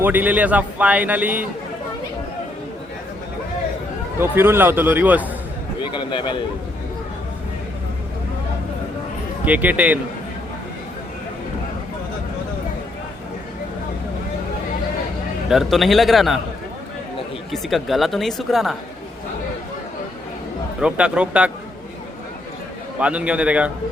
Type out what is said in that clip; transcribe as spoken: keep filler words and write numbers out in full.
बोट इलेली असा फायनली. तो फिरून लावतो reverse. Vivekananda M L. K K ten. डर तो नहीं लग रहा ना? नहीं. किसी का गला तो नहीं सूख रहा ना? रोप टाक, रोप टाक, बांधून घेऊन येते का?